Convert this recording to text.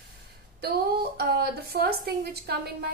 तो the first thing which come in my